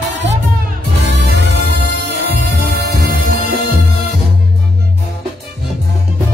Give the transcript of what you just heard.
(no speech)